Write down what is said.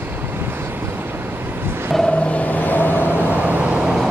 (no speech)